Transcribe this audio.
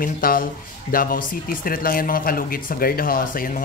Mintal, Davao City. Street lang yan mga kalugit sa guardhouse. Ayan mga